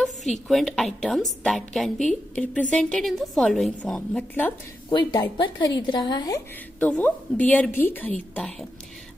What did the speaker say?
Frequent items that can be represented in the following form. मतलब कोई diaper खरीद रहा है तो वो बियर भी खरीदता है।